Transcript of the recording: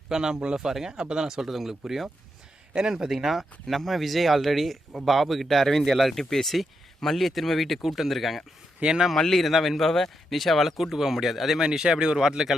இப்போ நான் புள்ள பாருங்கள், அப்போ தான் நான் சொல்கிறது உங்களுக்கு புரியும். என்னென்னு பார்த்தீங்கன்னா, நம்ம விஜய் ஆல்ரெடி பாபு கிட்ட, அரவிந்த் எல்லார்கிட்டையும் பேசி மல்லியை திரும்ப வீட்டுக்கு கூப்பிட்டு வந்திருக்காங்க. ஏன்னா மல்லி இருந்தால் வெண்பாவை நிஷாவால் கூப்பிட்டு போக முடியாது. அதே மாதிரி நிஷா எப்படி ஒரு வாரத்தில்.